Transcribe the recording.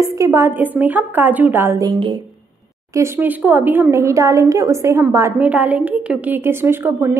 इसके बाद इसमें हम काजू डाल देंगे। किशमिश को अभी हम नहीं डालेंगे, उसे हम बाद में डालेंगे, क्योंकि किशमिश को भुनने